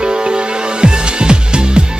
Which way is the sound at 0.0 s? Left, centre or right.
Right.